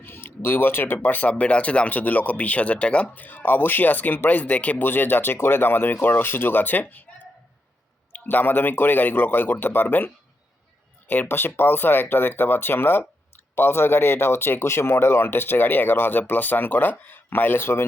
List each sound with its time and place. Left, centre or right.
0.0 s a sound: left
0.9 s speech: left
3.2 s speech: left
4.9 s speech: left
8.1 s speech: left
11.1 s speech: left